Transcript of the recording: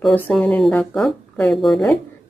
Rose ഇങ്ങനെ ഉണ്ടാക്കാം clay പോലെ.